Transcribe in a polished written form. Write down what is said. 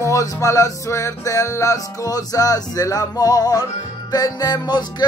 Mala suerte en las cosas del amor. Tenemos que